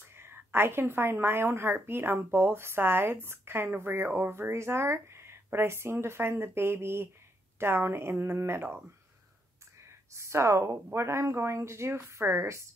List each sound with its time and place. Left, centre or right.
0.0 s a woman's voice: right
9.8 s a woman's voice: right